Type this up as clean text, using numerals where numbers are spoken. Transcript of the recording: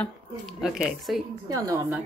Okay, so y'all know I'm not